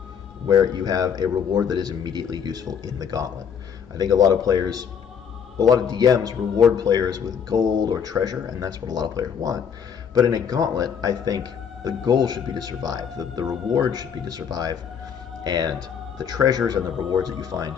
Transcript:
where you have a reward that is immediately useful in the gauntlet. I think a lot of players, a lot of DMs reward players with gold or treasure, and that's what a lot of players want. But in a gauntlet, I think the goal should be to survive. The reward should be to survive, and the treasures and the rewards that you find